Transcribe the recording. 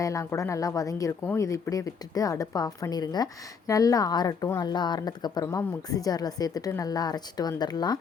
எல்லாம் கூட நல்லா வதங்கியிருக்கும். இது இப்படியே விட்டுட்டு அடுப்பை ஆஃப் பண்ணிடுங்க. நல்லா ஆறட்டும். நல்லா ஆறுனதுக்கப்புறமா மிக்ஸி ஜாரில் சேர்த்துட்டு நல்லா அரைச்சிட்டு வந்துடலாம்.